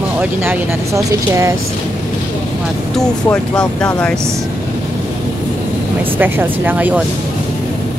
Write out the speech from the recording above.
Mga ordinaryo na sausages, mga 2 for $12. May special sila ngayon.